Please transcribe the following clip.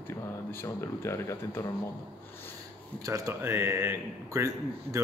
Diciamo, dell'ultima regata intorno al mondo. Certo, devo